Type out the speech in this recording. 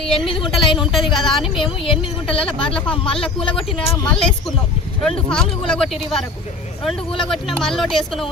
8 గుంటలు అయిన ఉంటుంది కదా అని మేము 8 గుంటల బర్ల ఫామ్ మళ్ళీ కూలగొట్టిన మళ్ళీ వేసుకున్నాం. 2 ఫామ్లు కూలగొట్టిరు వరకు 2 కూలగొట్టిన మళ్ళీ ఒకటి వేసుకున్నాం.